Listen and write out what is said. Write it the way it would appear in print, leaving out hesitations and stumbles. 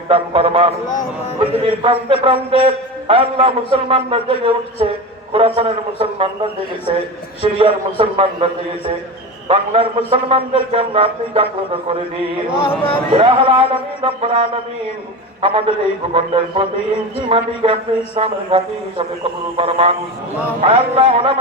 দান ফরমান। পৃথিবীর প্রান্তে প্রান্তে আল্লাহ মুসলমানরা জেগে উঠছে, খোরাসানের মুসলমানরা জেগেছে, সিরিয়ার মুসলমানরা জেগেছে, বাংলার মুসলমানদেরকে আল্লাহ আপনি জাগ্রত করে দিন। ইলাহাল আলামিন, রব্বুল আলামিন, আমাদের এই ভূখণ্ডের প্রতি ইঞ্চি মাটিকে আপনি ইসলামের ঘাঁটি হিসাবে কবুল ফরমান। আল্লাহ।